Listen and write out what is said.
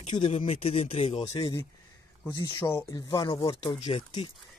Chiude per mettere dentro le cose, vedi? Così c'ho il vano porta oggetti.